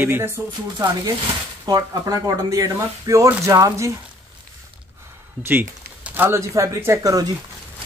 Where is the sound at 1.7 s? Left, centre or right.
Right.